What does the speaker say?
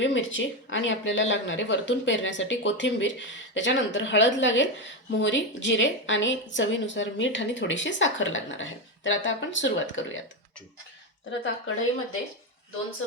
मिरची आणि आपल्याला लागणारे वरतून पेरण्यासाठी कोथिंबीर, त्याच्यानंतर हळद लागेल, मोहरी, जिरे आणि चवीनुसार मीठ आणि थोडीशी साखर लागणार आहे. तर आता आपण सुरुवात करूयात. तर आता कढईमध्ये 2